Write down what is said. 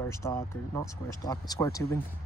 Stock, or not square stock, but square tubing.